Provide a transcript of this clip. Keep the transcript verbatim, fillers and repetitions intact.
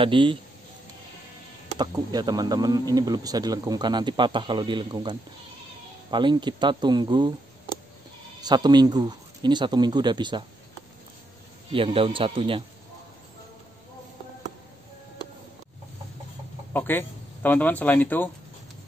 Di tekuk ya teman-teman, ini belum bisa dilengkungkan, nanti patah kalau dilengkungkan. Paling kita tunggu satu minggu, ini satu minggu udah bisa yang daun satunya. Oke teman-teman, selain itu